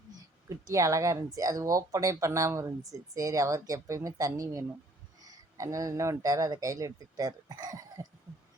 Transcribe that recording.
குட்டி அழகாக இருந்துச்சு. அது ஓப்பனே பண்ணாமல் இருந்துச்சு. சரி, அவருக்கு எப்பயுமே தண்ணி வேணும். அதனால் என்ன பண்ணிட்டாரு, அதை கையில் எடுத்துக்கிட்டார்.